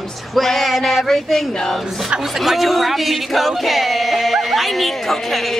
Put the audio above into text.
When everything numbs. I was like, why'd you grab me? Cocaine? I need cocaine.